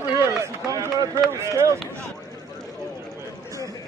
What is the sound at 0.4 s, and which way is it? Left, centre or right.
Run, right.